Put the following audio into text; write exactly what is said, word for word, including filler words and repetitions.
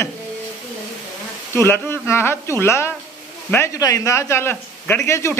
झूला झूटना हा, झूला मैं झुटाई जंदा हा, चल गड़गे झूठे।